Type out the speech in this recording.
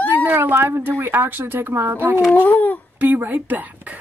Think they're alive until we actually take them out of the package. Oh. Be right back.